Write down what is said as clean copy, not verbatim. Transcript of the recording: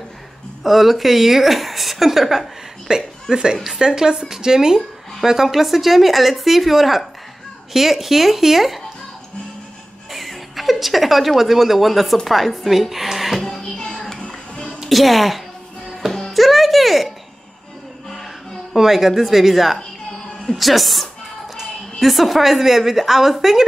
Oh, look at you. This way. Stand close to Jamie. Welcome close to Jamie. And let's see if you want to have here, here, here. Audrey was even the one that surprised me. Yeah. Do you like it? Oh my god, these babies are just, this surprised me every day. I was thinking